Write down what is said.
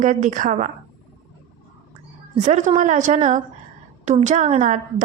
दिखावा. जर तुम्हाला अचानक तुमच्या अंगणात.